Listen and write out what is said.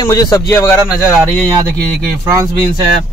मुझे सब्जियां वगैरह नजर आ रही है। यहाँ देखिए कि फ्रांस बीन्स है।